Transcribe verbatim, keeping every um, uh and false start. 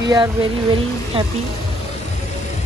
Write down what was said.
We are very very happy.